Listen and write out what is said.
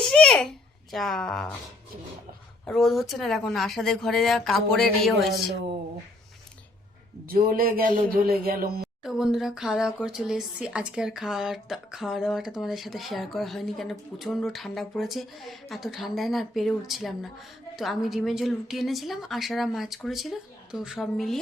যা রোদ হচ্ছে না দেখো না, আশাদের ঘরে যা কাপড়ের ইয়ে হয়েছে, জ্বলে গেল, জ্বলে গেল। তো বন্ধুরা খাওয়া দাওয়া করে চলে এসেছি। আজকে আর খাওয়া দাওয়াটা তোমাদের সাথে শেয়ার করা হয়নি, কেন প্রচণ্ড ঠান্ডা পড়েছে, এত ঠান্ডায় না আর পেরে উঠছিলাম না। তো আমি ডিমের ঝোল রুটি এনেছিলাম, আশারা মাছ করেছিল, তো সব মিলিয়ে।